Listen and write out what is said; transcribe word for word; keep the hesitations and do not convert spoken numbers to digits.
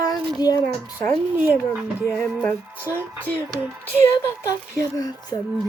Diyemem, sen diyemem, diyemem, sen diyemem, diyemem, diyemem, sen.